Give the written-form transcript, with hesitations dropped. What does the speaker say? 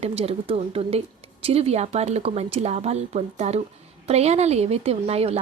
జరుగుతూ ఉంటుంది. చిరు వ్యాపారులకు మంచి లాభాలను పొందుతారు. ప్రయాణాలు ఏవైతే ఉన్నాయో.